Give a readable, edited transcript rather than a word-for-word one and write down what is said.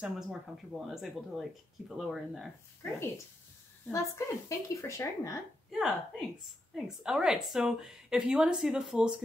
Stem was more comfortable and I was able to like keep it lower in there. Great. Yeah. That's good. Thank you for sharing that. Yeah, thanks. Thanks. All right. So if you want to see the full